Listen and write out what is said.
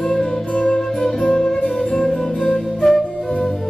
(no speech)